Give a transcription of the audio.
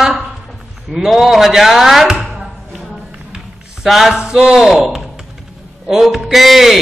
9700। Okay.